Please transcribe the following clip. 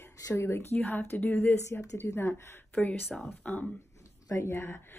Show you like you have to do this, you have to do that for yourself. But yeah.